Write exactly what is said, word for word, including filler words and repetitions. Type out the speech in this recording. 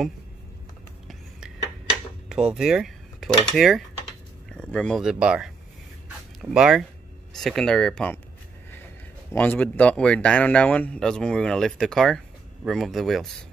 twelve here, twelve here. Remove the bar. Bar, secondary pump. Once we're done, we're done on that one, that's when we're gonna lift the car, remove the wheels.